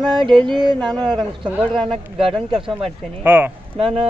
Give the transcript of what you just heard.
Daily ನಾನು Sangolli Rayanna garden ಕೆಲಸ ಮಾಡ್ತೇನೆ. ನಾನು.